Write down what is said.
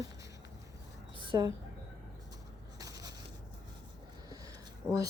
Все. Ось.